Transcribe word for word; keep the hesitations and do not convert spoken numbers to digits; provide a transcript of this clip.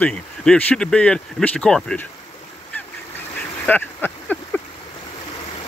They have shit the bed and missed the carpet.